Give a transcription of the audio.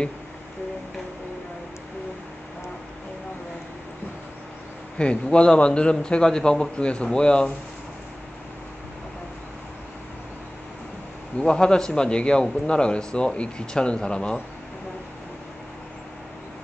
During the daylight in a red. 해, 누가 다 만드는 세 가지 방법 중에서 뭐야? 누가 하다시만 얘기하고 끝나라 그랬어? 이 귀찮은 사람아.